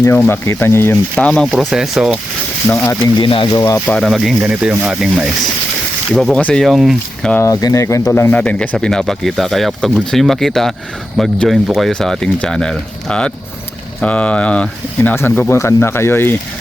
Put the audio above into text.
Nyo, makita nyo yung tamang proseso ng ating ginagawa para maging ganito yung ating mais. Iba po kasi yung kinikwento lang natin kaysa pinapakita. Kaya kung gusto nyo makita, mag-join po kayo sa ating channel. At inaasahan ko po na kayo ay